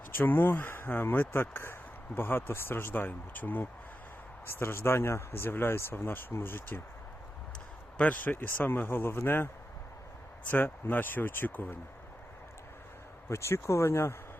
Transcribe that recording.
Чому ми так багато страждаємо? Чому страждання з'являються в нашому житті? Перше і саме головне — це наші очікування. Очікування.